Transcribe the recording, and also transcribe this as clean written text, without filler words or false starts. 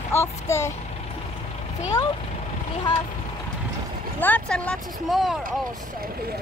Of the field, we have lots and lots more also here.